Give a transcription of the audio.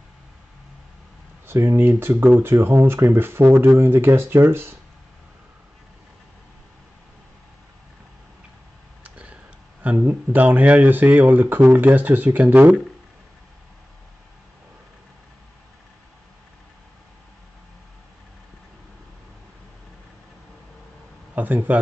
So you need to go to your home screen before doing the gestures. And down here you see all the cool gestures you can do. I think that